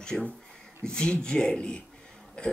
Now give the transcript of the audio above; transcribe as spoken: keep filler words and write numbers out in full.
Się widzieli.